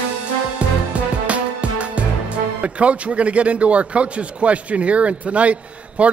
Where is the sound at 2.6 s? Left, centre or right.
Right.